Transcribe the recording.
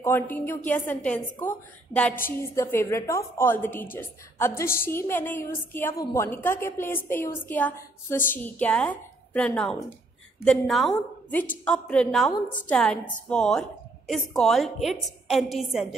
Continue किया sentence को that she is the favourite of all the teachers. अब जो शी मैंने यूज़ किया वो मोनिका के प्लेस पे यूज़ किया, सो she क्या है? Pronoun. The noun which a pronoun stands for is called its antecedent.